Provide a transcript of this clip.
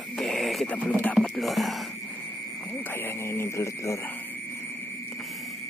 Oke, kita belum dapat lur. Kayaknya ini belut lur.